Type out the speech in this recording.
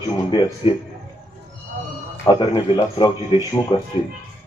मुंडे असतील, आदरणीय विलासरावजी देशमुख असतील.